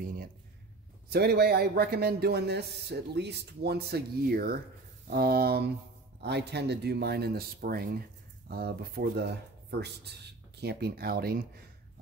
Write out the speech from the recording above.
Convenient. So anyway, I recommend doing this at least once a year. I tend to do mine in the spring before the first camping outing.